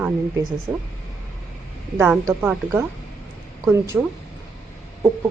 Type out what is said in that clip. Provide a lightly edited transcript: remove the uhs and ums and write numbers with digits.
Onion pieces, దాంతోపాటుగా కొంచెం ఉప్పు.